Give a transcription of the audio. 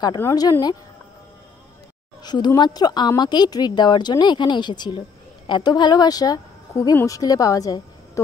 কাটানোর জন্যে শুধুমাত্র আমাকেই ট্রিট দেওয়ার জন্য এখানে এসেছিল। এত ভালোবাসা খুবই মুশকিলে পাওয়া যায়। তো।